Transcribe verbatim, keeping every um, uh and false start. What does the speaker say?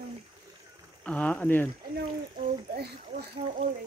Ah, ano yan? Anong old, uh, how old are